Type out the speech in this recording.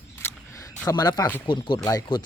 เข้ามาแล้วฝากทุกคนกดไลค์กด